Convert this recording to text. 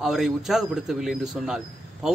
அவரை உற்சாகப்படுத்தவில்லை என்று சொன்னால்.